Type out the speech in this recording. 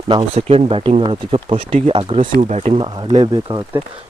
ನಾವು second batting ಆಡೋದಕ್ಕೆ ಫಸ್ಟಿಗೆ ಅಗ್ರೆಸಿವ್ ಬ್ಯಾಟಿಂಗ್ನ ಆಡಲೇಬೇಕಾಗುತ್ತೆ.